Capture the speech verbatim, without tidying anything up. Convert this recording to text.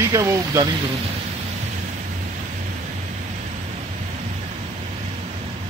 ठीक है, वो जाने की जरूरत नहीं।